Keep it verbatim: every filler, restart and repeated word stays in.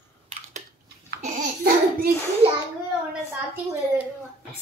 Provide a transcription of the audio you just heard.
দাঁতে কি লাগবে, ওটা দাঁতই হয়ে যাবে।